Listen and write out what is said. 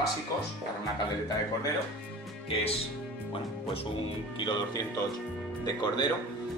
Básicos para una caldereta de cordero, que es, bueno, pues 1,2 kg de cordero.